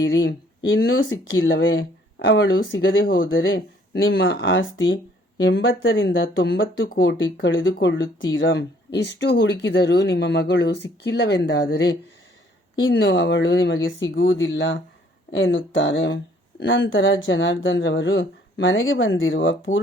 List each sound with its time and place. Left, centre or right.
0.1 s speech: left